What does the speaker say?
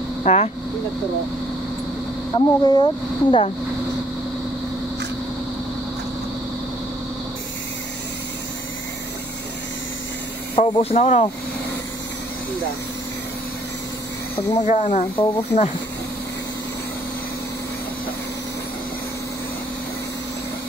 Ha? Hindi nagturo. Amo gayod? Hindi. Paubos na, no? Hindi. Pag magaan na, paubos na.